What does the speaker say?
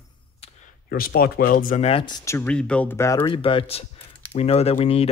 your spot welds and that to rebuild the battery, but we know that we need